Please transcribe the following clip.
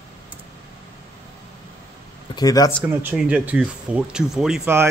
Okay, that's gonna change it to 245.